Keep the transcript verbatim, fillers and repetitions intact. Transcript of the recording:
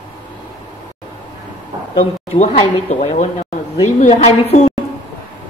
Công chúa hai mươi tuổi hôn nhau dưới mưa hai mươi phút.